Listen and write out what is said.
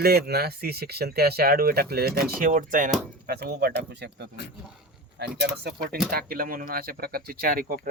आहेत ना C section, ते असे आडवे टाकलेले आहेत आणि शेवटचा आहे ना असं उभा टाकू शकता तुम्ही. आणि त्याला सपोर्टिंग टाकीला म्हणून अशा प्रकारचे चारी कोपऱ्यात.